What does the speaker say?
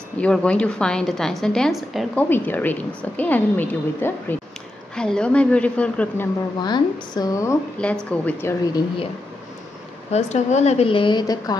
You are going to find the time and dance and go with your readings. Okay, I will meet you with the reading. Hello my beautiful group number 1. So let's go with your reading here. First of all, I will lay the card.